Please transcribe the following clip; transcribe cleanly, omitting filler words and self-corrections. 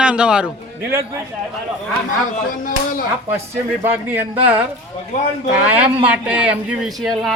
નામ તમારું? આ પશ્ચિમ વિભાગની અંદર કાયમ માટે એમજીવીસીએલના.